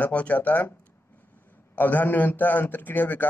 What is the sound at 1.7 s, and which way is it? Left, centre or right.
A man's voice, left.